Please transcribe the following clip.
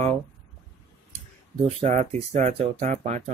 दूसरा, तीसरा, चौथा, पांचवा।